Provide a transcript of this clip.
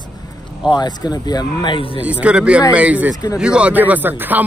Oh, it's going to be amazing. It's going to be amazing. You got to give us a come.